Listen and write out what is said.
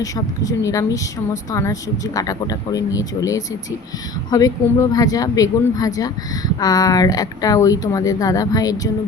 সব কিছু নিরামিষ, সমস্ত আনাজ সবজি কাটাকোটা করে নিয়ে চলে এসেছি। হবে কুমড়ো ভাজা, বেগুন ভাজা, আর একটা ওই তোমাদের দাদা ভাইয়ের জন্য।